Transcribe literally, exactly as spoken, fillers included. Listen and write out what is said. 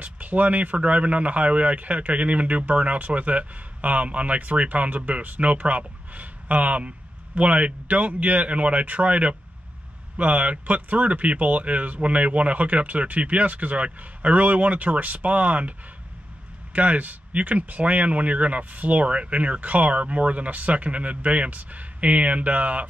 Plenty for driving down the highway. I, heck, I can even do burnouts with it um, on like three pounds of boost, no problem. Um, what I don't get and what I try to uh, put through to people is when they want to hook it up to their T P S, because they're like, I really want it to respond. Guys, you can plan when you're gonna floor it in your car more than a second in advance. And uh,